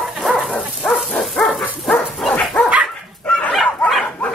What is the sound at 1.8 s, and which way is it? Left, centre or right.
Dog, left.